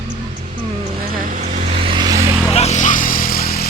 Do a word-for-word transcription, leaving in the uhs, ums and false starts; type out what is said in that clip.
อืมนะคะ